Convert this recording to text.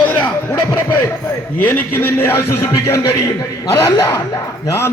കൂടപ്പിറപ്പേ, എനിക്ക് നിന്നെ ആശ്വസിപ്പിക്കാൻ കഴിയും. അതല്ല, ഞാൻ.